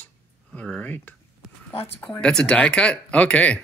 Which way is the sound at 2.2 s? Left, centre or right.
Centre.